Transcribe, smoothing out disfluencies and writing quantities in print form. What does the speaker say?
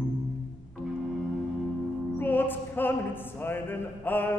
Gott kann mit seinen